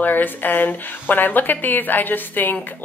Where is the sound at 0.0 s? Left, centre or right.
Left.